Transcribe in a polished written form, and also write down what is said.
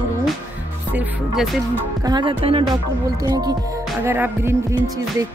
हूँ। सिर्फ जैसे कहा जाता है ना, डॉक्टर बोलते हैं कि अगर आप ग्रीन ग्रीन चीज़ देखते